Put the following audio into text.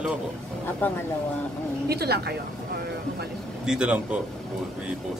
Dalawa po. Ah, pangalawa. Dito lang kayo? Or umalis? Dito lang po. We both.